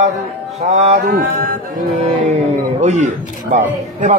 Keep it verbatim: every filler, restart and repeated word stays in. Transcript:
সাধু ওই বা। এবার।